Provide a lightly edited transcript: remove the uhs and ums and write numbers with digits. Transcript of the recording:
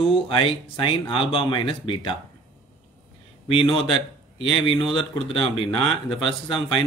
2i sin alpha minus beta. We know that. ஏன் we know that கொடுத்துட்டோம் அப்படின்னா, இந்த first sum find.